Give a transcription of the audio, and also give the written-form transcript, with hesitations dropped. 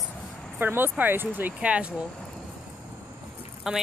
For the most part, it's usually casual. I mean,